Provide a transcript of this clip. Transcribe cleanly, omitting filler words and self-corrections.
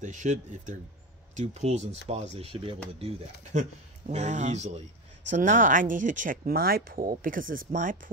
They should, if they do pools and spas, they should be able to do that very easily. So now I need to check my pool because it's my pool.